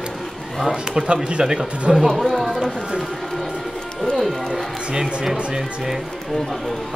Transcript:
あ、これ多分火じゃねえかったと思う。遅延遅延遅延遅延。